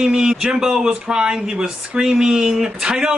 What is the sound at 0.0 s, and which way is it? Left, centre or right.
Speech, centre.